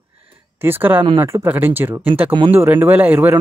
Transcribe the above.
తీసుకురానున్నట్లు ప్రకటించారు. ఇంతకు ముందు 2022.